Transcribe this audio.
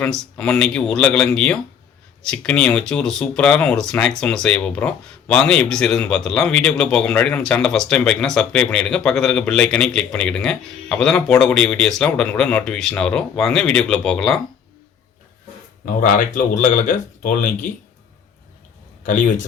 Friends, நம்ம இன்றைக்கி உருளைக்கிழங்கையும் சிக்கனையும் வச்சு ஒரு சூப்பரான ஒரு ஸ்நாக்ஸ் ஒன்று செய்ய போகிறோம். வாங்க எப்படி செய்கிறதுன்னு பார்த்துடலாம். வீடியோக்குள்ளே போக முன்னாடி நம்ம சேனலை ஃபஸ்ட் டைம் பார்த்தீங்கன்னா சப்ஸ்கிரைப் பண்ணிவிடுங்க. பக்கத்தில் இருக்க பெல் ஐக்கனையும் கிளிக் பண்ணிக்கிடுங்க. அப்போ தான் நான் போடக்கூடிய வீடியோஸ்லாம் உடனுக்குடன் நோட்டிஃபிகேஷன் வரும். வாங்க வீடியோக்குள்ளே போகலாம். நான் ஒரு அரை கிலோ உருளைக்கிழங்கை தோல் நீக்கி கழுவி வச்சு.